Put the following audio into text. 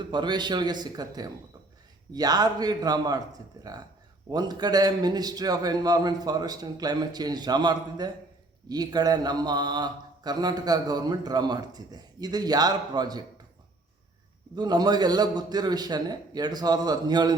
ಪರಮೇಶ್ವರ್ಗೆ ಸಿಕ್ಕತ್ತೆ ಅಂದ್ಬಿಟ್ಟು. ಯಾರ್ರೀ ಡ್ರಾಮಾ ಆಡ್ತಿದ್ದೀರಾ? ಒಂದು ಕಡೆ Ministry of Environment, Forest and Climate Change drama ಆಡ್ತಿದ್ದೆ, ಈ ಕಡೆ ನಮ್ಮ ಕರ್ನಾಟಕ ಗೌರ್ಮೆಂಟ್ ಡ್ರಾಮಾ ಆಡ್ತಿದೆ. ಇದು ಯಾರ ಪ್ರಾಜೆಕ್ಟು? ಇದು ನಮಗೆಲ್ಲ ಗೊತ್ತಿರೋ ವಿಷಯನೇ. 2017.